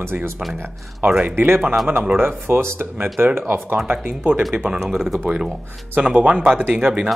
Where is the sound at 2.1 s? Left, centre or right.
Right.